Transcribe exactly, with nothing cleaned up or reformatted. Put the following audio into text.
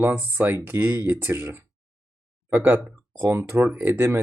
Olan saygıyı yitiririm. Fakat kontrol edemediğim.